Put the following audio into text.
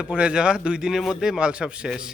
পড়ে যাওয়া 2 দিনের মধ্যেই মাল সব শেষ।